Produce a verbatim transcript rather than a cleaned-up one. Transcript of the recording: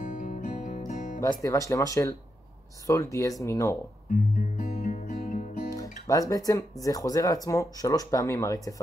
ואז תיבה שלמה של סול דיאז מינור. ואז בעצם זה חוזר על עצמו שלוש פעמים הרצף.